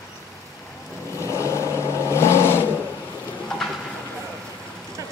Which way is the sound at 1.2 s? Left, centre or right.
Left.